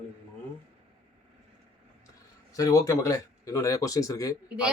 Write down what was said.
சரி, ஓகே மக்களே, இன்னும் நிறைய கொஸ்டின்ஸ் இருக்கு. இதே.